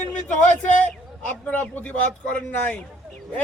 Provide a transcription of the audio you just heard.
নির্মিত হয়েছে, আপনারা প্রতিবাদ করেন নাই।